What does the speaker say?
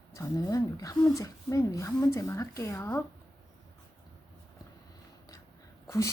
저는 여기 한 문제, 맨 위에 한 문제만 할게요.